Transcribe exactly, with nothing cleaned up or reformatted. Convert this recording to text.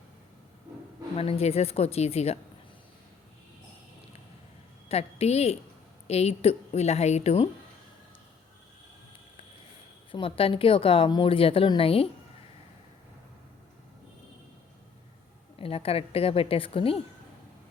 మనం చేసేసుకోవచ్చు ఈజీగా. థర్టీ ఎయిట్ వీళ్ళ హైటు. సో మొత్తానికి ఒక మూడు జతలు ఉన్నాయి. ఇలా కరెక్ట్గా పెట్టేసుకుని.